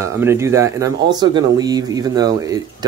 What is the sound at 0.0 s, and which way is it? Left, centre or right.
Speech, centre.